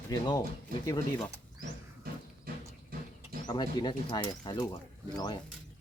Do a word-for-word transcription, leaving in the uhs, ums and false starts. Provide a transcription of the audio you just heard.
เรียงโง่มีจิ้มรสดีป่ะ ทำให้กินนะที่ไทยอะไข่ลูกอ่ะกินน้อยอ่ะ